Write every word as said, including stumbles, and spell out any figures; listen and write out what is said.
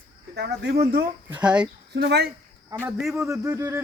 কিন্তু আমরা দুই বন্ধু। ভাই। শুনো ভাই, আমরা দুই বন্ধু দুই দুই।